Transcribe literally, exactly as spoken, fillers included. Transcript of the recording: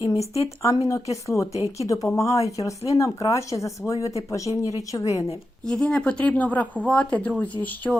І містить амінокислоти, які допомагають рослинам краще засвоювати поживні речовини. Єдине, потрібно врахувати, друзі, що